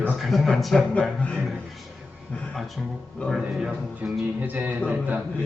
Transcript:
열악하지는 않지 않나요? 네. 아, 중국을 네, 비하면 격리 해제는 일단.